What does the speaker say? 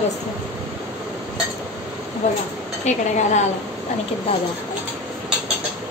बसलो. बघा, खेकडे घ्यायला आला अनिकेत दादा.